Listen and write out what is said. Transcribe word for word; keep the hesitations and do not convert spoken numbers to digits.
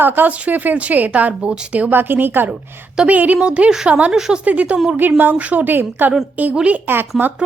আকাশ ছুঁয়ে ফেলছে তার বুঝতেও বাকি নেই কারোর। তবে এরই মধ্যে সামান্য স্বস্তি দিত মুরগির মাংস, ডিম, কারণ এগুলি একমাত্র।